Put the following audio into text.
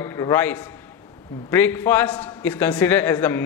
Rice. Breakfast is considered as the